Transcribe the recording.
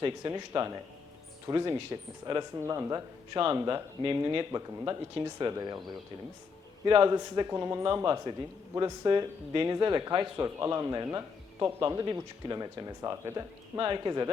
83 tane turizm işletmesi arasından da şu anda memnuniyet bakımından ikinci sırada yer alıyor otelimiz. Biraz da size konumundan bahsedeyim. Burası denize ve kitesurf alanlarına toplamda 1,5 kilometre mesafede. Merkeze de